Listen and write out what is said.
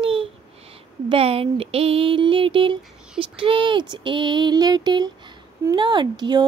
Knee. Bend a little, stretch a little, nod your